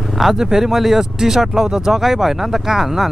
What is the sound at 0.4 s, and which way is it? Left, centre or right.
Speech, centre.